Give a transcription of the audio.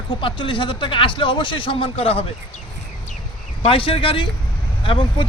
1,45,000 টাকা, আসলে অবশ্যই সম্মান করা হবে। 22-এর গাড়ি এবং।